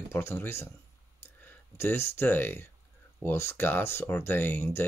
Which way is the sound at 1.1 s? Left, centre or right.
Left.